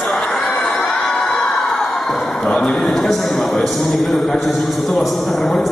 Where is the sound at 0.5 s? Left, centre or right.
Centre.